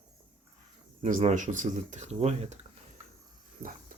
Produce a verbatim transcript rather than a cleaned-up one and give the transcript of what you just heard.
Не знаю, що це за технологія така. Да.